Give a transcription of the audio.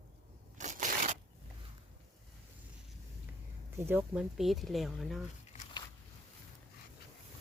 สิดกเหมือนปีที่แล้วเนาะ